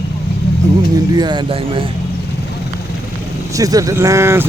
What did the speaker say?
အခုမြင်တွေ့ရတဲ့အတိုင်းပဲ81လမ်း။